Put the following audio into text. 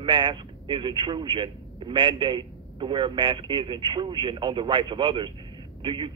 Mask is intrusion, the mandate to wear a mask is intrusion on the rights of others. Do you